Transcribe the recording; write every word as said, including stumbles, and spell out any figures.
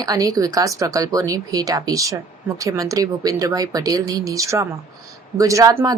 અનેક વિકાસ પ્રકલ્પોની ભેટ આપી છે. મુખ્યમંત્રી ભૂપેન્દ્રભાઈ પટેલની નિશ્રામાં ગુજરાતમાં.